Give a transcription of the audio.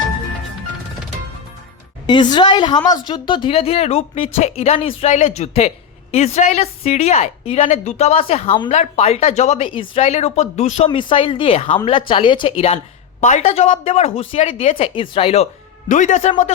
Israel Hamas যুদ্ধ ধীরে ধীরে রূপ নিচ্ছে ইরান ইসরায়েলের যুদ্ধে। ইসরায়েলের সিরিয়ায় ইরানের দূতাবাসে হামলার পাল্টা জবাবে ইসরায়েলের উপর 200 মিসাইল দিয়ে হামলা চালিয়েছে ইরান। পাল্টা জবাব দেওয়ার হুঁশিয়ারি দিয়েছে ইসরায়েলও। দুই দেশের মধ্যে।